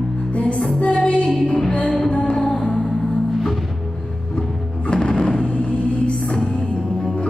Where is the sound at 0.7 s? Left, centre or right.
Left.